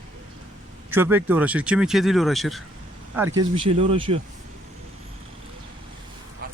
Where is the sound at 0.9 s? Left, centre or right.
Centre.